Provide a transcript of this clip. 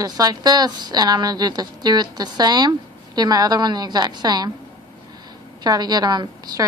Just like this, and I'm going to do it the same. Do my other one the exact same. Try to get them straight.